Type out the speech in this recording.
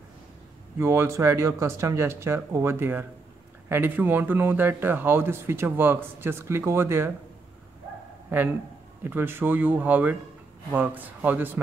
You also add your custom gesture over there. And if you want to know that how this feature works, just click over there and it will show you how it works, how this